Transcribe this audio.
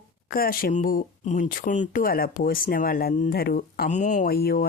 ఒక్క చెంబు ముంచుకుంటూ అలా పోసిన వాళ్ళందరూ అమ్మో అయ్యో.